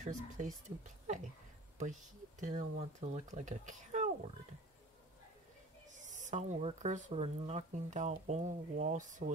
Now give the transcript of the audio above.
Place to play, but he didn't want to look like a coward. Some workers were knocking down old walls so